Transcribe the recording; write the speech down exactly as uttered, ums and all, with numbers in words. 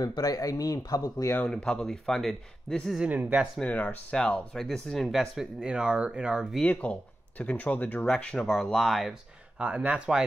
But I, I mean publicly owned and publicly funded. This is an investment in ourselves, right? This is an investment in our in our vehicle to control the direction of our lives. Uh, and that's why